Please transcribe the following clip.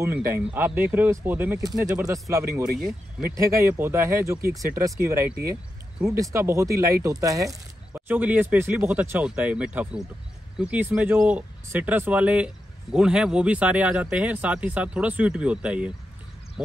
Blooming time. आप देख रहे हो इस पौधे में कितने ज़बरदस्त फ्लावरिंग हो रही है। मिट्ठे का ये पौधा है जो कि एक सिट्रस की वैरायटी है। फ्रूट इसका बहुत ही लाइट होता है, बच्चों के लिए स्पेशली बहुत अच्छा होता है मिठा फ्रूट, क्योंकि इसमें जो सिट्रस वाले गुण हैं वो भी सारे आ जाते हैं, साथ ही साथ थोड़ा स्वीट भी होता है ये।